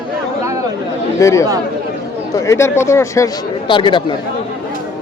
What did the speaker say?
দেরি আছে। তো এটার কত শেষ টার্গেট আপনার?